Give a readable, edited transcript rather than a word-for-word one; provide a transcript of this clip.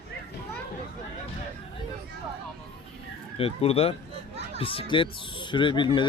Evet, burada bisiklet sürebilmeleri.